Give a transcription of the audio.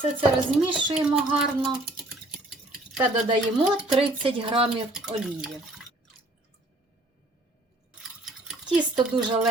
Все це розмішуємо гарно та додаємо 30 грамів олії. Тісто дуже